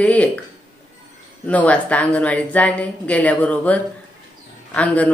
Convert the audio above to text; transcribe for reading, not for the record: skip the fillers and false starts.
1. 9 वाजता अंगणवाडीत जाणे, गेल्याबरोबर.